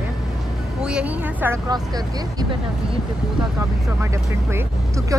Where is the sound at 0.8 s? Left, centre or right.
Centre.